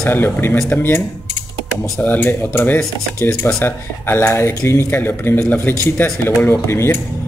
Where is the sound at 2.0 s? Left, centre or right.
Left.